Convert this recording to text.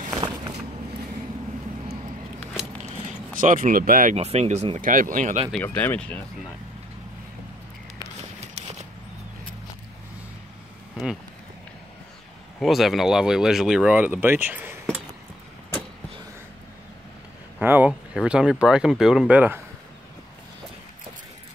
Aside from the bag, my fingers and the cabling, I don't think I've damaged anything though. I was having a lovely leisurely ride at the beach. Oh well, every time you break them, build them better.